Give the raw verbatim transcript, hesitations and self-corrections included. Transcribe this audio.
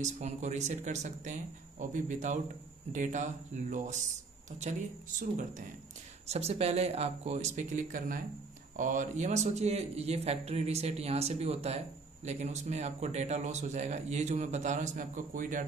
इस फ़ोन को रीसेट कर सकते हैं और भी without data loss. तो चलिए शुरू करते हैं। सबसे पहले आपको इस पर क्लिक करना है और ये मत सोचिए ये फैक्ट्री रीसेट यहाँ से भी होता है, लेकिन उसमें आपको डेटा लॉस हो जाएगा। ये जो मैं बता रहा हूँ इसमें आपको कोई डाटा।